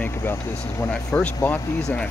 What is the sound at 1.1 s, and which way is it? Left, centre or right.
Speech, left.